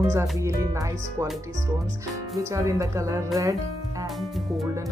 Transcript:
Are really nice quality stones which are in the color red and golden.